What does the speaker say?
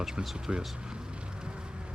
Zobaczmy, co tu jest.